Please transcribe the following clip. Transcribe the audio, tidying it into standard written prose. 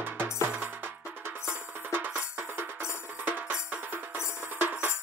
(no speech)